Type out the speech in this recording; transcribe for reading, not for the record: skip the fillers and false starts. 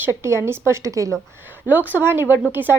शेट्टी यांनी स्पष्ट केलं. लोकसभा निवडणुकीसाठी.